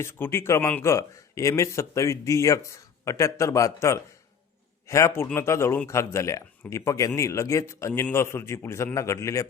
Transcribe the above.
Scooty क्रमांक MH 27 DX 7872 ह्या पूर्णतः जळून खाक झाल्या. दीपक यांनी लगेच अंजनगाव सुर्जी पोलिसांना घडलेल्या.